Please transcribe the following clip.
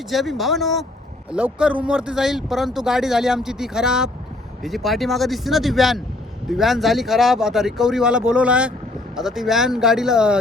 जय भीम भावानो, लवकर रूमवरती जाईल, परंतु गाडी झाली आमची ती खराब. ही जी पाठीमागं दिसते ना ती व्हॅन, ती व्हॅन झाली खराब. आता रिकव्हरीवाला बोलवला आहे. आता ती व्हॅन गाडीला.